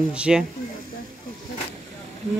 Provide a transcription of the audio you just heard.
Nje.